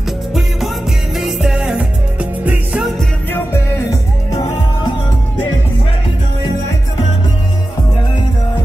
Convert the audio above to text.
We walk in this style. Please show them your best. Oh, girl, you know you like to my. Girl, you know.